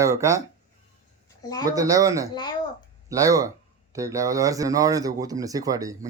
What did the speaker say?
લાવ્યો કા? બર્તન લાવ્યો ને? લાવ્યો. લાવ્યો, ઠીક, લાવ્યો. તો હર્ષને ન આવડે ને તો હું તમને શીખવાડી.